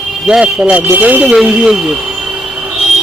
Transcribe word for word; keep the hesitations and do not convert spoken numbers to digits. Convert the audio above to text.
যা শালা, দোকানে তো ভেঙে দিয়েছে।